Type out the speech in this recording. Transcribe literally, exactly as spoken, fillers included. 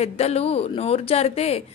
పెద్దలు నోరు జారితే.